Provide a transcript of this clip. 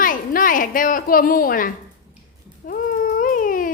น้อยหากแต่ว่ากลัวหมู่น่ะ โอ้ย